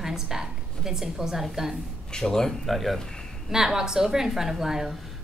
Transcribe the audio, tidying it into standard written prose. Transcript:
Behind his back. Vincent pulls out a gun. Shall I? Not yet. Matt walks over in front of Lyle.